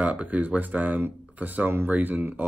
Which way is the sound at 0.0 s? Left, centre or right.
Right.